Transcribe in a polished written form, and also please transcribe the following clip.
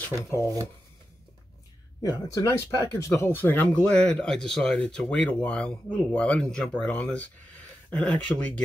From Paul. Yeah, it's a nice package, the whole thing. I'm glad I decided to wait a while, a little while. I didn't jump right on this and actually get.